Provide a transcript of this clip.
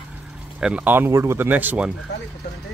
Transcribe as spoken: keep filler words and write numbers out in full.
And onward with the next one.